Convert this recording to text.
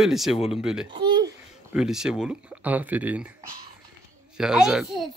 Böyle sev oğlum böyle. Böyle sev oğlum. Aferin. Yağız.